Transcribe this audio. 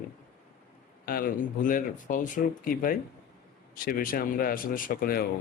আর ভুলের ফলস্বরূপ কী পাই সে বিষয়ে আমরা আসলে সকলে অবগত।